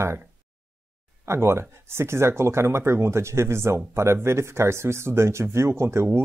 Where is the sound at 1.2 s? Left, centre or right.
Right.